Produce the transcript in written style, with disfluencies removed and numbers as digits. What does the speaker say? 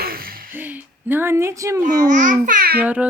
Ne anneciğim bu? Yarasa.